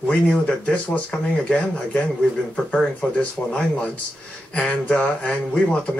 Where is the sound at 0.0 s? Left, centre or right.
Centre.